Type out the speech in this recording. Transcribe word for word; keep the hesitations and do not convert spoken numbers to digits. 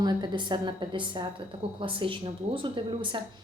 п'ятдесят на п'ятдесят. Таку класичну блузу дивлюся.